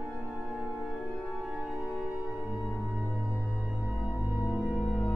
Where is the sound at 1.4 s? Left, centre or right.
Centre.